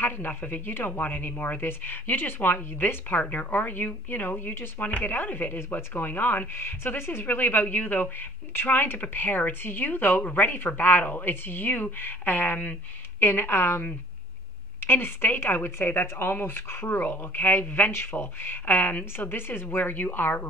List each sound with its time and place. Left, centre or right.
0.0 s speech: left